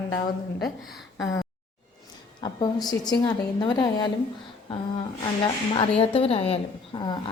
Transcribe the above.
ഉണ്ടാവുന്നുണ്ട്. അപ്പോൾ സ്റ്റിച്ചിങ് അറിയുന്നവരായാലും അല്ല അറിയാത്തവരായാലും.